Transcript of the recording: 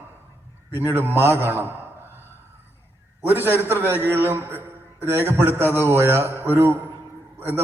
പിന്നീട് മാ കാണാം. ഒരു ചരിത്ര രേഖകളിലും രേഖപ്പെടുത്താതെ പോയ ഒരു എന്താ.